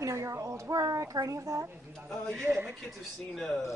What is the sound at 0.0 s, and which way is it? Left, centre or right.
A woman's voice, right.